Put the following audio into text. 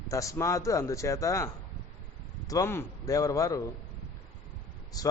తస్మాత్ అందుచేత, త్వం దేవరవారు.